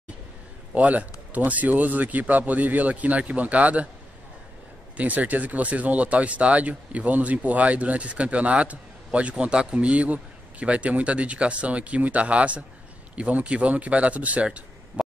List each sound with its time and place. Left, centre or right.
0.7 s a man's voice: right
4.9 s speech: right
15.0 s a sound: right